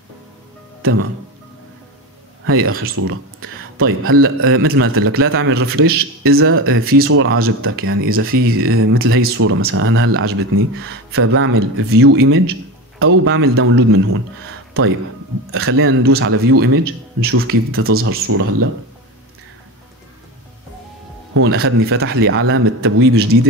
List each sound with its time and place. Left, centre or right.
2.4 s a man's voice: right
15.5 s a man's voice: right
21.4 s a man's voice: right